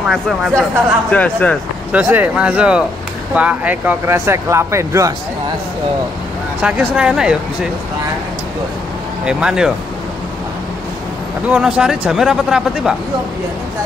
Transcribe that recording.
Masuk, masuk. Jos, jos. Jos masuk. Pak Eko Kresek Lapendos. Masuk. Saiki wis ra enak ya bisa. Eman yo. Tapi Wonosari jamnya rapet-rapet, Pak. Iya, biyen.